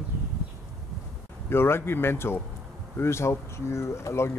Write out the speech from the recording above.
Your rugby mentor, who's helped you along